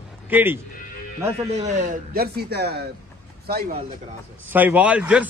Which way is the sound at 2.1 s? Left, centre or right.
Right.